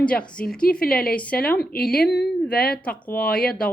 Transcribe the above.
Ancak Zilkifil aleyhisselam ilim ve takvaya.